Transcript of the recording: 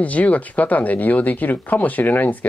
自由が利く方はね、利用できるかもしれないんですけ